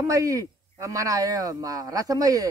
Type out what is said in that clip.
మన రసమయి.